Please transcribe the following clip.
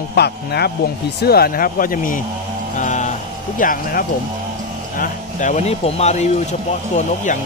ปักนะครับบ่วงผีเสื้อนะครับ ก็จะมี ทุกอย่างนะครับผม นะแต่วันนี้ผมมารีวิวเฉพาะตัวนกอย่าง